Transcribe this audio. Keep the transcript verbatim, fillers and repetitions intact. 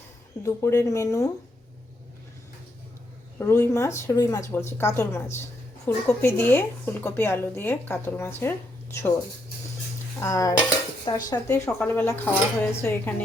দুপুরের মেনু রুই মাছ, রুই মাছ বলছি, কাতল মাছ, ফুলকপি দিয়ে, ফুলকপি আলু দিয়ে কাতল মাছের ঝোল। আর তার সাথে সকালবেলা খাওয়া হয়েছে এখানে।